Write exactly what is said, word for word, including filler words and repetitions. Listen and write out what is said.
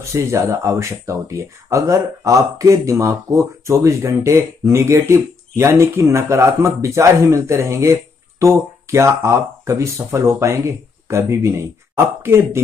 सबसे ज्यादा आवश्यकता होती है। अगर आपके दिमाग को चौबीस घंटे निगेटिव यानी कि नकारात्मक विचार ही मिलते रहेंगे तो क्या आप कभी सफल हो पाएंगे? कभी भी नहीं। आपके।